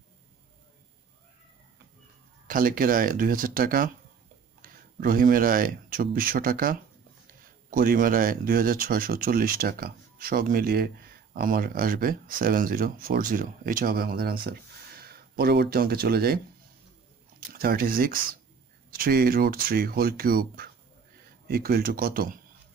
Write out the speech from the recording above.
খালেকের আয় 2000 টাকা, রহিমের আয় 2400 টাকা, করিমের আয় 2640 টাকা। সব মিলিয়ে আমার আসবে 7040। এটা হবে আমাদের আনসার। পরবর্তী অঙ্কে চলে যাই। 36, 3 √3 whole cube equal to কত?